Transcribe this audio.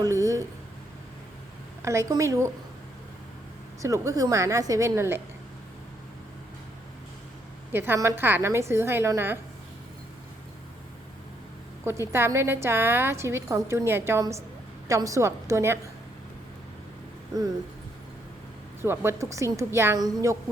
หรือ อะไรก็ไม่รู้ สรุปก็คือหมาหน้าเซเว่นนั่นแหละ เดี๋ยวทำมันขาดนะไม่ซื้อให้แล้วนะ กดติดตามด้วยนะจ๊ะ ชีวิตของจูเนียร์จอมสวบตัวเนี้ย สวบเบิดทุกสิ่งทุกอย่างยก